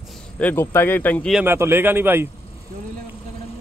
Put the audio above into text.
ये गुप्ता की टंकी है, मैं तो लेगा नहीं भाई। क्यों नहीं लेगा गुप्ता की टंकी?